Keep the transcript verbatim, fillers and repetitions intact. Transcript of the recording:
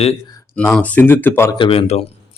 நாம் சிந்தித்து பார்க்க வேண்டும்.